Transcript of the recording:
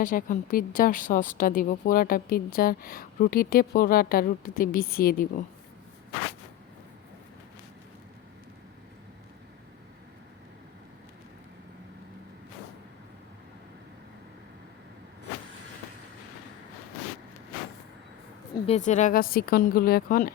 এখন পিৎজার সসটা দিব, পুরাটা পিৎজার রুটিতে পুরাটা রুটিতে বিছিয়ে দিব। ভেজে রাখা চিকেনগুলো এখন।